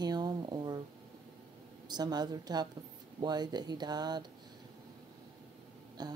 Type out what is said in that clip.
Him or some other type of way that he died.